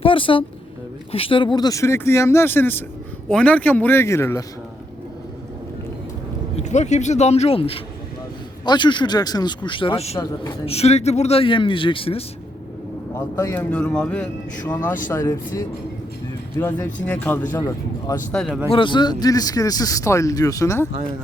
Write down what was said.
Yaparsan, kuşları burada sürekli yemlerseniz oynarken buraya gelirler. Bak hepsi damcı olmuş. Aç uçuracaksınız kuşları. Açlar zaten. Sürekli burada yemleyeceksiniz. Altta yemliyorum abi. Şu an açlar hepsi. Biraz hepsini kaldıracağım zaten. Açlar ya belki. Burası dil iskelesi style diyorsun ha? Aynen.